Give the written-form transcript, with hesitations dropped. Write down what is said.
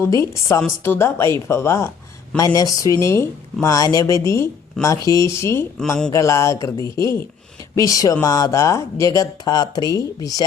സ്തുതി സംസ്തുത വൈഭവ മനസ്വിനി മാനവതി മഹേഷി മംഗളാകൃതി വിശ്വമാതാ ജഗദ്ധാത്രി.